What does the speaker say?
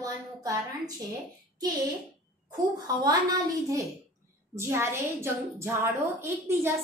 કારણ છે કે ખૂબ હવાના લીધે જ્યારે ઝાડો એકબીજા